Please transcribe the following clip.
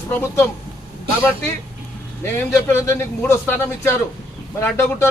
ప్రభుత్వం. కాబట్టి నేనేం చెప్పానంటే నీకు మూడో స్థానం ఇచ్చారు. మరి అడ్డగుట్ట.